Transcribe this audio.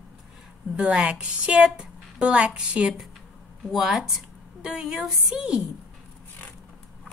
Black sheep, black sheep, what do you see?